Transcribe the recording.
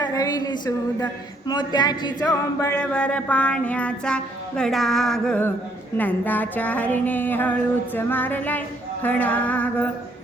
रविली सूद, मोत्याची चोंबळवर पाण्याचा गडाग, नंदाच्या हरिणे हळूच मारलाय खडाग.